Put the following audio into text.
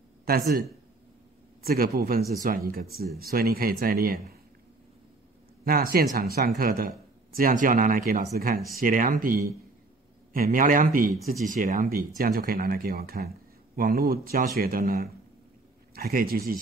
但是这个部分是算一个字，所以你可以再练。那现场上课的，这样就要拿来给老师看，写两笔，描两笔，自己写两笔，这样就可以拿来给我看。网络教学的呢，还可以继续。